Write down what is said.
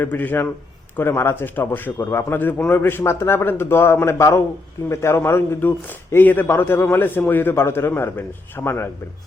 Repetition করে মারার চেষ্টা অবশ্যই করবে। আপনারা যদি 15 রিপিটেশন মারতে না পারেন তো মানে 12 কিংবা 13 মারুন, কিন্তু এই হাতে 12-13 মারলে সেম ওই হাতে 12-13 মারবেন, সামান রাখবেন।